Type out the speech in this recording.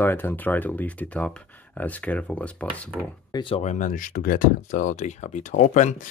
And try to lift it up as careful as possible. Okay, so I managed to get the LED a bit open.